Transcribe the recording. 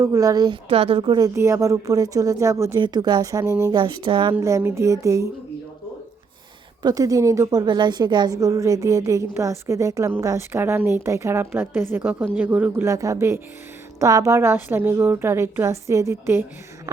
গরুগুলার একটু আদর করে দিয়ে আবার উপরে চলে যাব, যেহেতু ঘাস আনিনি, ঘাসটা আনলে আমি দিয়ে দেই। প্রতিদিনই দুপুরবেলায় সে ঘাস গরুরে দিয়ে দেই, কিন্তু আজকে দেখলাম ঘাস কাটা নেই, তাই খারাপ লাগতেছে, কখন যে গরুগুলা খাবে। তো আবার আসলাম এই গরুটার একটু আশ্রয় দিতে।